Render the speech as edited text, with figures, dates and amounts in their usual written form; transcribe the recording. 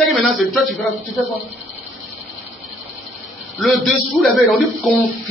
Maintenant, c'est toi, tu fais quoi? Le dessous des veilles, on dit confier.